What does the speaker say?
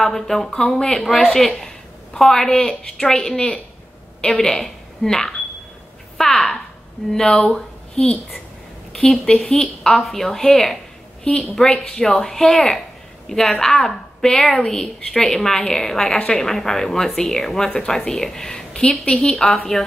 But don't comb it, brush it, part it, straighten it every day. Nah. 5, no heat. Keep the heat off your hair. Heat breaks your hair. You guys, I barely straighten my hair. Like, I straighten my hair probably once a year, once or twice a year. Keep the heat off your